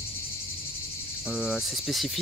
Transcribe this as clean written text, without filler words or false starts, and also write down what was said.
Assez spécifique.